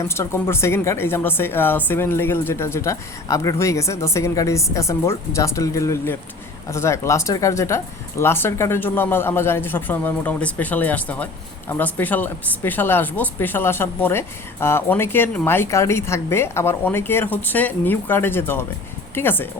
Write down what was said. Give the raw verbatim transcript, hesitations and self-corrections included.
Hamster কম্বোর second card. এই যে আমরা সেভেন লেভেল যেটা যেটা আপগ্রেড হয়ে গেছে। The second card is assembled, just little left. আচ্ছা, যাই হোক, লাস্টের কার্ড যেটা, লাস্টের কার্ডের জন্য আমরা আমরা জানি যে সবসময় আমরা মোটামুটি স্পেশালে আসতে হয়। আমরা স্পেশাল স্পেশালে আসবো। স্পেশাল আসার পরে আহ, অনেকের মাই কার্ডেই থাকবে, আবার অনেকের হচ্ছে নিউ কার্ডে যেতে হবে, ঠিক আছে?